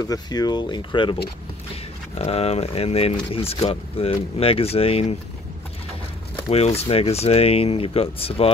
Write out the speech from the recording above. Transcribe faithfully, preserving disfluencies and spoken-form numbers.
Of the fuel, incredible. Um, and then he's got the magazine, Wheels magazine, you've got Survivor.